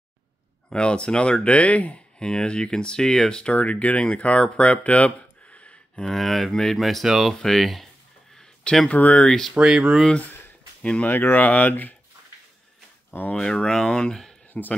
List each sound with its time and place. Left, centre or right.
0.7 s speech: centre
2.1 s speech: centre
3.5 s speech: left
6.0 s speech: centre
6.8 s speech: centre
8.4 s a sound: centre
8.8 s speech: left
9.2 s speech: centre
9.5 s speech: centre
10.8 s speech: left
11.1 s speech: left
11.3 s speech: left
13.3 s speech: centre
14.5 s speech: left